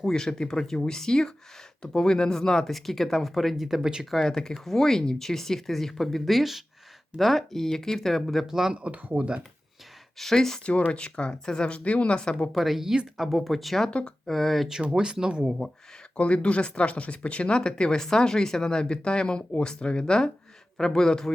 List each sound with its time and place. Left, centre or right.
0.0 s speech: centre
3.8 s speech: centre
4.1 s speech: centre
8.4 s speech: centre
9.1 s speech: right
10.3 s speech: centre
10.6 s speech: left
11.8 s speech: left
12.5 s speech: centre
14.9 s speech: right
15.4 s speech: centre
16.1 s speech: left; by 21.3 s centre